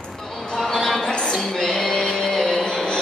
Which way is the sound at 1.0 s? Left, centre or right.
Left.